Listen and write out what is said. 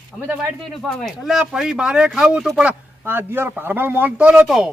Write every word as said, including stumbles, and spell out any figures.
અમે તો વાઈટ જોઈને ઉભા અમે. એટલે પછી મારે ખાવું હતું, પણ આ દિયર પારમલ માનતો નતો.